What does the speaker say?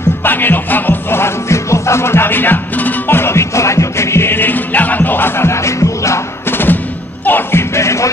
Pa' que los famosos anuncien cosas por Navidad. Por lo visto el año que viene la Pantoja saldrá desnuda. Por fin veremos.